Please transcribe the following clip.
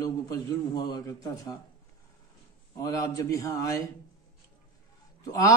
लोगों पर जुल्म हुआ करता था। और आप जब यहाँ आए तो आप।